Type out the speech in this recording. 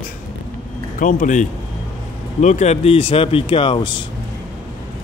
Company. Look at these happy cows.